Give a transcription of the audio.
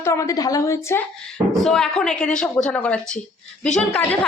তো আমাদের ঢালা হয়েছে, সো এখন একে দিয়ে সব গোছানো করাচ্ছি। ভীষণ কাজে।